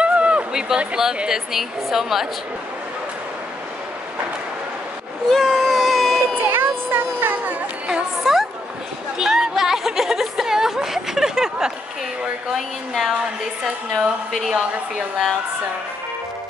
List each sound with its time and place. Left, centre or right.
0.0 s run: right
0.5 s a woman's voice: centre
5.3 s baby cry: centre
6.4 s children playing: right
7.9 s a sound: centre
12.5 s a woman's voice: centre